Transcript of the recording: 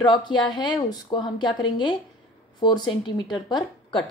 Draw किया है उसको हम क्या करेंगे, 4 सेंटीमीटर पर कट।